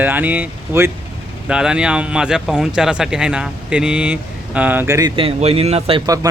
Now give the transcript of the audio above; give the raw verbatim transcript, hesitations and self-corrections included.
आणि वैत दादानी आम- माझ्या पाहुणचारासाठी आहे ना, त्यांनी अं, घरी ते वहिनींना स्वयंपाक.